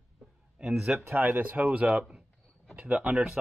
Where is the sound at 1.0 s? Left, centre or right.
Right.